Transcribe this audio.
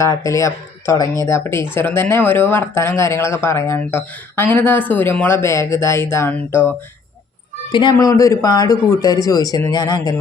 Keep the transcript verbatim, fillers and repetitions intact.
ആക്കൽ തുടങ്ങിയത്. അപ്പോൾ ടീച്ചറും തന്നെ ഓരോ വർത്താനം കാര്യങ്ങളൊക്കെ പറയാൻ കേട്ടോ. അങ്ങനെ ഇതാ സൂര്യമോളെ ബാഗ് ഇതാ ഇതാണ് കേട്ടോ. പിന്നെ നമ്മളോട് ഒരുപാട് കൂട്ടുകാർ ചോദിച്ചിരുന്നു ഞാൻ അംഗൻവാടി.